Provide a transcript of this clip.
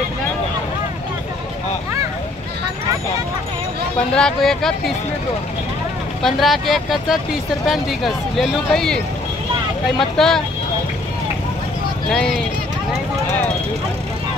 15 को एक, 30 में दो। 15 के एक कच, 30 रुपयान दी कच। लेलू काई? काई मत? नहीं, नहीं बोल रहा है।